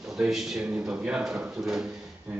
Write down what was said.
Podejście niedowiarka, który